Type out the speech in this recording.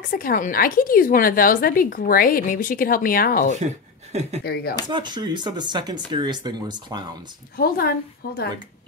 Accountant. I could use one of those. That'd be great. Maybe she could help me out. There you go. It's not true. You said the second scariest thing was clowns. Hold on. Hold on. Like,